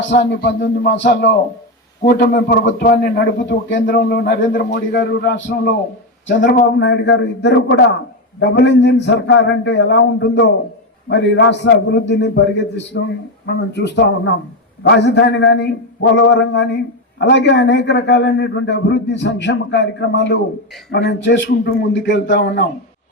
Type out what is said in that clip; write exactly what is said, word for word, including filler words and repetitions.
రాష్ట్రాన్ని పంతొమ్మిది మాసాల్లో కూటమి ప్రభుత్వాన్ని నడుపుతూ కేంద్రంలో నరేంద్ర మోడీ గారు, రాష్ట్రంలో చంద్రబాబు నాయుడు గారు ఇద్దరు కూడా డబుల్ ఇంజిన్ సర్కార్ అంటే ఎలా ఉంటుందో మరి రాష్ట్ర అభివృద్ధిని పరిగెత్తిస్తూ మనం చూస్తూ ఉన్నాం. రాజధాని కానీ, పోలవరం కానీ, అలాగే అనేక రకాలైనటువంటి అభివృద్ధి సంక్షేమ కార్యక్రమాలు మనం చేసుకుంటూ ముందుకెళ్తా ఉన్నాం.